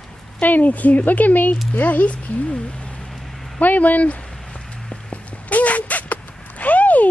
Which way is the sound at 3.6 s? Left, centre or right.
Left.